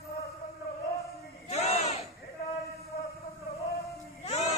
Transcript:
Subhash Chandra Bose.